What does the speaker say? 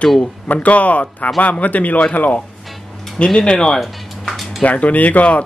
จูมันก็ถามว่ามันก็จะมีรอยถลอก นิดๆหน่อยๆอย่างตัวนี้ก็